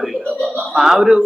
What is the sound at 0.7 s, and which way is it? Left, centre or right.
Speech, centre.